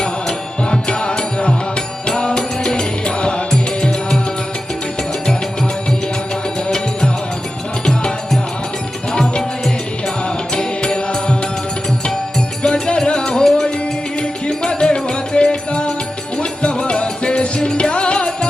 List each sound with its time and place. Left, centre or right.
0.0 s music: left
6.7 s music: left
10.2 s music: left
12.6 s music: left
14.2 s music: left